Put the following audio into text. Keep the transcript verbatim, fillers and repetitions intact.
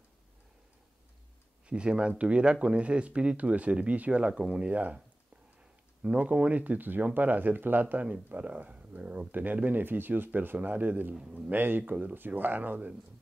Si se mantuviera con ese espíritu de servicio a la comunidad, no como una institución para hacer plata ni para obtener beneficios personales de los médicos, de los cirujanos, de